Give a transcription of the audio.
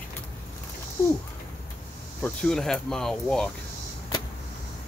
Whew, for a 2.5 mile walk.